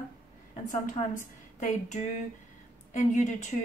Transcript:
And sometimes they do, and you do too.